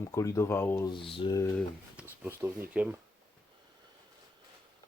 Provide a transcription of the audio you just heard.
Kolidowało z prostownikiem.